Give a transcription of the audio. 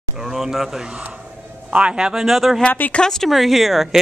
I don't know nothing. I have another happy customer here.